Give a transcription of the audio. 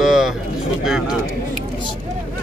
ಸುದ್ದಿ ಇತ್ತು.